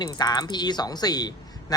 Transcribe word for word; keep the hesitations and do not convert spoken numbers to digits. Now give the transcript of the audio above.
สิบสาม พี อี ยี่สิบสี่